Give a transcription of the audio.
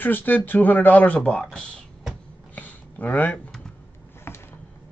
Interested, $200 a box. All right.